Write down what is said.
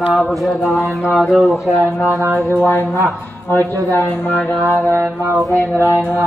नमः पुरुषोत्तमाय नमः अधोक्षाय नमः नारसिंहाय नमः अच्युताय नमः जनार्दनाय नमः उपेन्द्राय नमः।